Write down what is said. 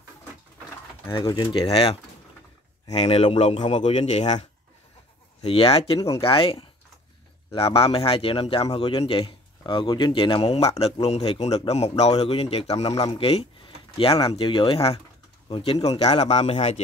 Đây cô chú anh chị thấy không? Hàng này lùng lùng không à cô chú anh chị ha. Thì giá 9 con cái là 32 triệu 500 thôi cô chú anh chị. Cô chú anh chị nào muốn bắt đực luôn thì con đực đó một đôi thôi cô chú anh chị, tầm 55 kg, giá làm 1,5 triệu ha. Còn 9 con cái là 32 triệu.